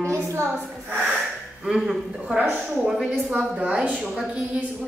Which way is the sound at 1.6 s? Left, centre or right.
Centre.